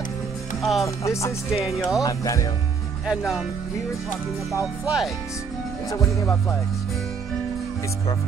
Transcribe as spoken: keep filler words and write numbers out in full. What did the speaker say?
Um, this is Daniel. I'm Daniel. And um, we were talking about flags. And so what do you think about flags? It's perfect.